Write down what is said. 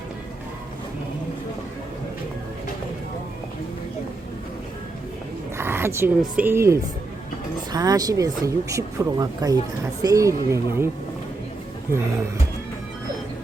다 지금 세일 40에서 60% 가까이 다 세일이네요.